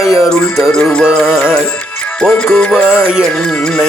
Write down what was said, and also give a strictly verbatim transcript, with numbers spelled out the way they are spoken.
அருள் தருவாய், போக்குவாய் என்னை.